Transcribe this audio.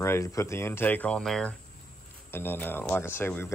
Ready to put the intake on there. And then, like I say, we've